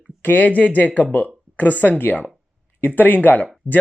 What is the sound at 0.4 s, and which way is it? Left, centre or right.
Speech, left.